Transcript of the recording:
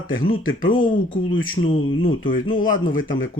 Гнути проволоку вручну, ну, то есть, ну ладно, ви там якусь.